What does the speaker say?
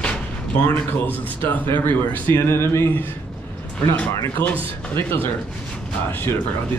Barnacles and stuff everywhere. Sea anemones. Or not barnacles. I think those are, shoot, I forgot what these